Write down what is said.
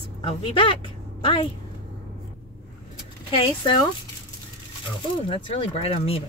I'll be back. Bye. Okay, so, oh, that's really bright on me, but